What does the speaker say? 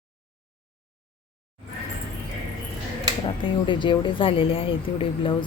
तर आता एवढे जेवढे झालेले आहे तेवढे ब्लाऊज.